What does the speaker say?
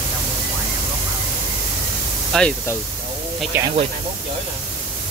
Ê từ từ, thấy chạng quên.